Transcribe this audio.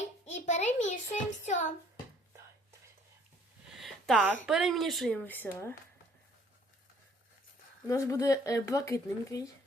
І перемішуємо все. Так, перемішуємо все. У нас буде блакитненький.